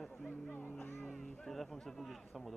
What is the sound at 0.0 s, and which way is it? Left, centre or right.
Music, centre.